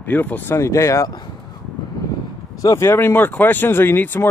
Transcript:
Beautiful sunny day out. So if you have any more questions or you need some more